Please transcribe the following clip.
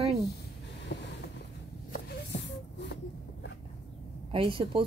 Are you supposed